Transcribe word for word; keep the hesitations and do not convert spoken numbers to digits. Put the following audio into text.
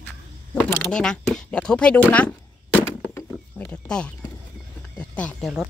ลูกหมานี่นะเดี๋ยวทุบให้ดูนะ เดี๋ยวแตก เดี๋ยวแตกเดี๋ยวรถ